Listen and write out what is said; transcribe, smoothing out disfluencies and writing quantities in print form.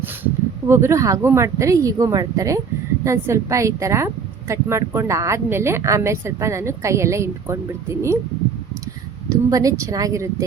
ಒಬ್ಬೊಬ್ಬರು ಹಾಗೂ ಮಾಡ್ತಾರೆ, ಹೀಗೂ ಮಾಡ್ತಾರೆ. ನಾನು ಸ್ವಲ್ಪ ಈ ಥರ ಕಟ್ ಮಾಡ್ಕೊಂಡು ಆದಮೇಲೆ ಆಮೇಲೆ ಸ್ವಲ್ಪ ನಾನು ಕೈಯಲ್ಲೇ ಹಿಂಡ್ಕೊಂಡು ಬಿಡ್ತೀನಿ. ತುಂಬಾ ಚೆನ್ನಾಗಿರುತ್ತೆ.